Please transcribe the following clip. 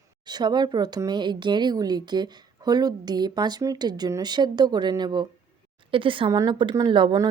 সবার প্রথমে এই গেঁড়িগুলিকে হলুদ দিয়ে 5 মিনিটের জন্য সেদ্ধ করে নেব। এতে সামান্য পরিমাণ লবণও।